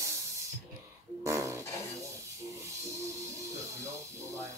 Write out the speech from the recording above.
So if you don't rely